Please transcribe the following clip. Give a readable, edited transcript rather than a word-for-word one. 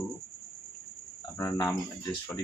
আপনার নাম, অ্যাড্রেস সঠিক।